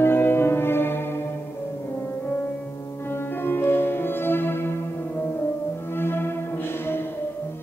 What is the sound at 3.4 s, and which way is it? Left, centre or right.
Music, left.